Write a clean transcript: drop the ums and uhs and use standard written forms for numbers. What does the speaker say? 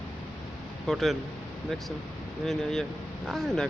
Hotel দেখছো? এই না ইয়ে আয় না।